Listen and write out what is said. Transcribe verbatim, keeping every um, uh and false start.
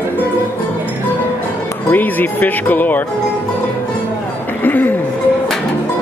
Crazy fish galore.